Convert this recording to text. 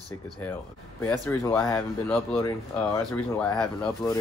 Sick as hell. But yeah, that's the reason why I haven't been uploading. That's the reason why I haven't uploaded.